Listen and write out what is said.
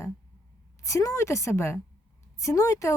Цінуйте себе, цінуйте.